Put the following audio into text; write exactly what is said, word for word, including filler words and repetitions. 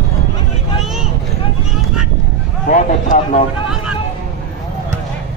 बहुत अच्छा ब्लॉक।